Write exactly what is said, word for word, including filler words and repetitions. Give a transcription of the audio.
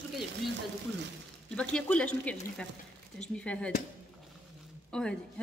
شنو كيعجبني هادو كلهم؟ الباكيه كلها شنو كيعجبني فيها؟ كتعجبني فيها هادي وهادي.